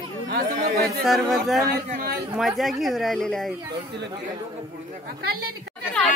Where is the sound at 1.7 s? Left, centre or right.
Right.